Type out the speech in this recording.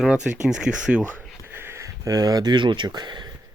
13 кінських сил. Двіжочок.